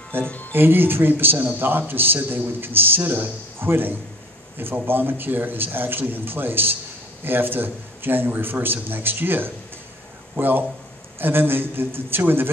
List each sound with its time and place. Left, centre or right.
0.1 s speech: right
3.5 s a man's voice: right